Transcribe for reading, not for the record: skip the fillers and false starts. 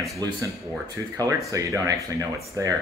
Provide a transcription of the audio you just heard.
Translucent or tooth colored, so you don't actually know it's there.